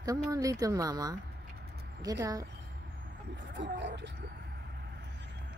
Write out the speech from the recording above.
Come on, little mama. Get out. Move the food back just a little.